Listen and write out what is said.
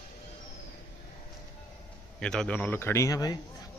ये तो दोनों लोग खड़ी हैं भाई।